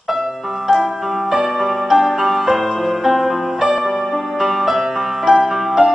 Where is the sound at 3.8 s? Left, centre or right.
Centre.